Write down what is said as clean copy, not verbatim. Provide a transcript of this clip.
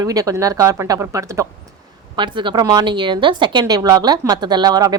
Video கொஞ்ச நேரம் cover பண்ணிட்டு அப்புறம் படுத்துட்டோம். படுத்ததுக்கப்புறம் மார்னிங் எழுந்து செகண்ட் டே விலாகில் மற்றதெல்லாம் வரும். அப்படியே.